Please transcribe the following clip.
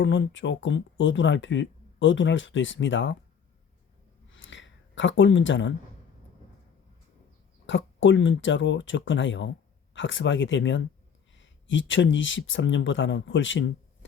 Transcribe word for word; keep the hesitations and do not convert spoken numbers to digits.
조금 어둔할, 어둔할 수도 있습니다. 각골 문자는 각골 문자로 접근하여 학습하게 되면 이천이십삼 년보다는 훨씬